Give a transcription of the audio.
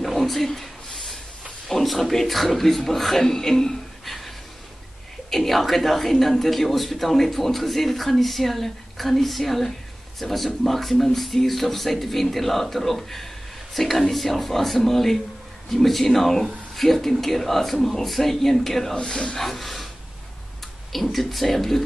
Ons het ons gebedsgroepies begin en elke dag en dan het die hospitaal net vir ons gesê dit gaan dieselfde, dit gaan dieselfde. Sy was op maksimum suurstof, sy het 'n ventilator op. Sy kan nie self asemhaal nie. Die masjien haal 14 keer asemhaal, sy een keer asem. En toe het sy 'n bloed.